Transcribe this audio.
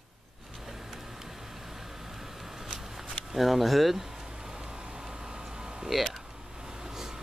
And on the hood, yeah.